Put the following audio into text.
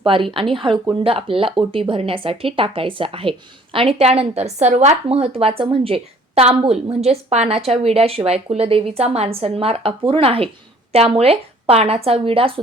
सुपारी आणि हळकुंड आपल्याला ओटी भरण्यासाठी टाकायचं आहे. आणि त्यानंतर सर्वात महत्त्वाचं म्हणजे तांबूल, म्हणजेच पानाच्या विड्याशिवाय कुलदेवीचा मानसन्मान अपूर्ण आहे. त्यामुळे पानाचा विडा.